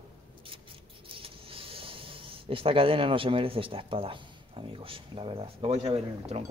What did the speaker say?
Esta cadena no se merece esta espada, amigos, la verdad. Lo vais a ver en el tronco.